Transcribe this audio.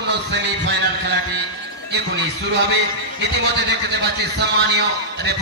Semifinal খেলাটি এখনই শুরু হবে। ইতিমধ্যে দেখতে পাচ্ছি সম্মানীয়।